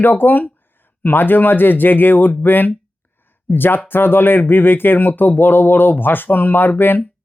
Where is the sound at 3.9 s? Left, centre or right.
Left.